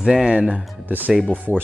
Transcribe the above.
Then disable force.